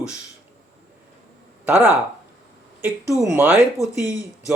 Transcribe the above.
তারা একটু মায়ের প্রতি।